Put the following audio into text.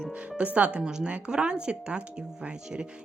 Писати можна як вранці, так і ввечері.